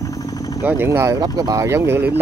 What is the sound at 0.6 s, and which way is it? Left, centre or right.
Speech, right.